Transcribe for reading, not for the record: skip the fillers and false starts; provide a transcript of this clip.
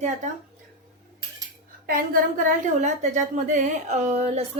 ते आता पॅन गरम करायला ठेवला, त्याच्यातमध्ये लसण.